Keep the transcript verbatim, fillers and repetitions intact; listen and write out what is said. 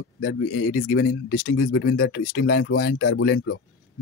that we, it is given in distinguish between the streamline flow and turbulent flow.